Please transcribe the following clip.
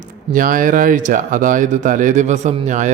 ഞായറാഴ്ച, അതായത് തലേദിവസം.